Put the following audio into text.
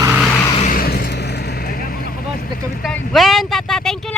Wen, tata, thank you.